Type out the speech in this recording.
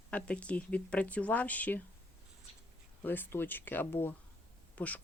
А такі відпрацювавші листочки або пошкоджені.